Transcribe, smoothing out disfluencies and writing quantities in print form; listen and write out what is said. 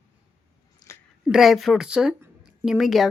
Dry fruits ನಿಮಗೆ ಯಾವ.